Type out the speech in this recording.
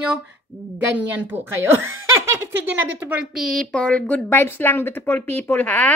Nyo, ganyan po kayo. Sige na, beautiful people. Good vibes lang, beautiful people, ha?